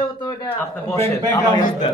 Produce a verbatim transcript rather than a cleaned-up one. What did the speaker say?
আপনি বসেন।